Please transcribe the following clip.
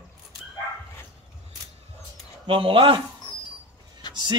Vamos lá?